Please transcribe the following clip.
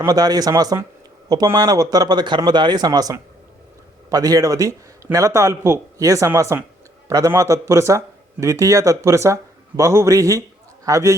కర్మధారయ సమాసం, ఉపమాన ఉత్తరపద కర్మధారయ సమాసం. 17వది నెలతాల్పు ఏ సమాసం? ప్రథమా తత్పురుష, ద్వితీయ తత్పురుష, బహువ్రీహి, అవ్యయీ.